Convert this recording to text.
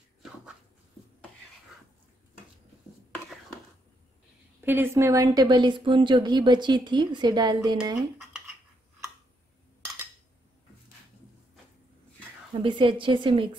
फिर इसमें 1 table spoon जो घी बची थी उसे डाल देना है। अब इसे अच्छे से मिक्स।